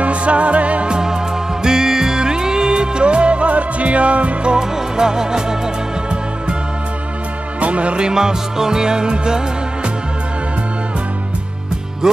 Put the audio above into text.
Pensare di ritrovarci ancora, non è rimasto niente.